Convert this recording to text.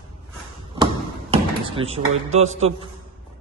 Бесключевой доступ.